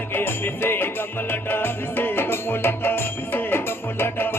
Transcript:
అభిషేకములట. అభిషేకములట, అభిషేకములట.